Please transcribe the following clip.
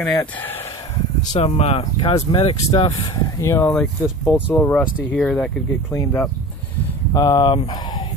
At some cosmetic stuff, you know, like this bolt's a little rusty here that could get cleaned up.